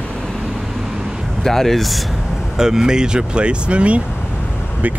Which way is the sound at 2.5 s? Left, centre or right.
Centre.